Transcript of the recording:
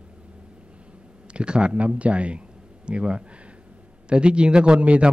คือขาดน้ำใจ นี่ว่า แต่ที่จริงถ้าคนมีธรรม